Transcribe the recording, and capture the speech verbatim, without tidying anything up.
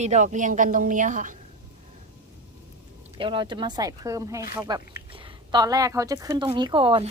สี่ดอกเรียงกันตรงนี้ค่ะ เดี๋ยวเราจะมาใส่เพิ่มให้เขาแบบ ตอนแรกเขาจะขึ้นตรงนี้ก่อน